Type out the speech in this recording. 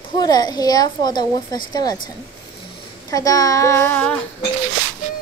Put it here for the wither skeleton. Ta-da!